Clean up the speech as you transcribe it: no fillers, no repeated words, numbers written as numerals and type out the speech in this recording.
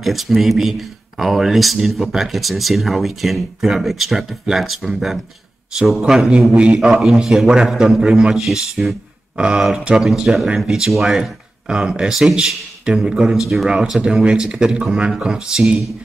Packets maybe, or listening for packets and seeing how we can grab, extract the flags from them. So currently we are in here. What I've done pretty much is to drop into that line vty sh. Then we got into the router. Then we executed the command conf c.